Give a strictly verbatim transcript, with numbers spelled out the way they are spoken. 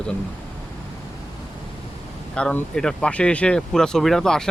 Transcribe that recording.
জন্য, কারণ এটার পাশে এসে পুরো ছবিটা তো আসে।